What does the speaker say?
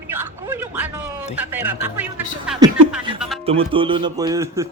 Niyo, ako yung ano, Tatay Ram, ako yung nagsasabi na sana baka Tumutulo na po yun.